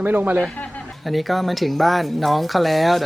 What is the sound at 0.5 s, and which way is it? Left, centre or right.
Chuckle, left.